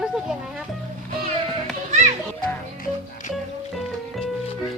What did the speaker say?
รู้สึกยังไงครับ